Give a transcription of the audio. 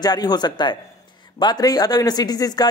जारी हो सकता है। बात रही अदर यूनिवर्सिटीज़ का।